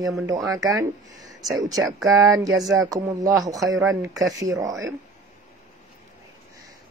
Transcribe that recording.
Yang mendoakan, saya ucapkan jazakumullahu khairan katsira ya.